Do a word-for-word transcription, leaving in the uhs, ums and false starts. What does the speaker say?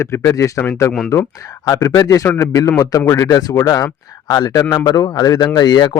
Prepare చేసినాం ఇంతకుముందు. ఆ ప్రిపేర్ చేసినటువంటి బిల్లు మొత్తం కూడా డీటెయిల్స్ కూడా, ఆ లెటర్ నెంబరు, అదేవిధంగా ఏ అకౌంట్.